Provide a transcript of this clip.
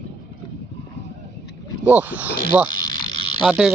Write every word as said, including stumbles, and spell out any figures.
ওহ বাহ, আটের।